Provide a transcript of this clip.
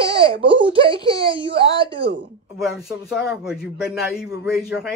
Yeah, but who take care of you? I do. Well, I'm so sorry, but you better not even raise your hand.